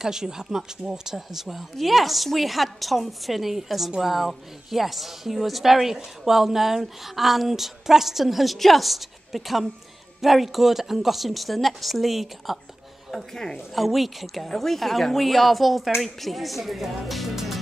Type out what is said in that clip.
Because you have much water as well. Yes, we had Tom Finney as well. Yes, he was very well known, and Preston has just become very good and got into the next league up. Okay. A week ago. A week ago. And we are all very pleased.